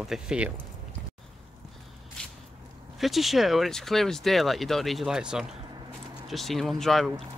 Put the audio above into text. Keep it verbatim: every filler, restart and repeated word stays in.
They feel. Pretty sure when it's clear as daylight you don't need your lights on. Just seen one driver.